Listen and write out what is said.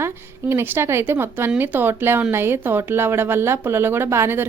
ఇంక నెక్స్ట్ అక్కడైతే మొత్తం అన్ని తోటలే ఉన్నాయి. తోటలు అవ్వడం వల్ల పుల్లలు కూడా బాగానే.